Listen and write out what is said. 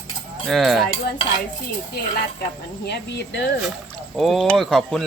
เออ สายด่วนสายสิ่งเจรัดกับอันเฮียบีดเด้อ โอ้ย ขอบคุณ